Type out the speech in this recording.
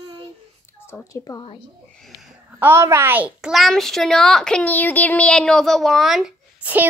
Salty boy. All right, Glamstronaut, can you give me another one? 2.